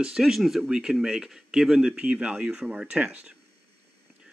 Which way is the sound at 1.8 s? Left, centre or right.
Right.